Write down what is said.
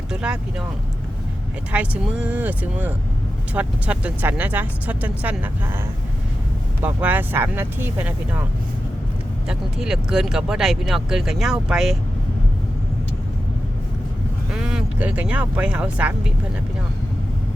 ตุลาพี่น้อง ให้ไทยซื้อมือซื้อมือ ช็อตช็อตสั้นๆนะจ๊ะช็อตสั้นๆนะคะ บอกว่า3 นาทีพะนะพี่น้อง จากนาทีเหลือเกินกับบ่ได้พี่น้องเกินกับเหย้าไป เกินกับเหย้าไปหาเอา3 วิพะนะพี่น้อง